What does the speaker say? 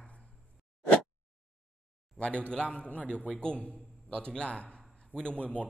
Và điều thứ năm cũng là điều cuối cùng, đó chính là Windows 11.